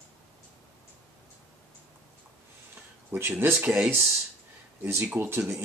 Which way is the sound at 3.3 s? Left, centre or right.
Right.